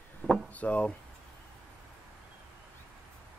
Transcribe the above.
So.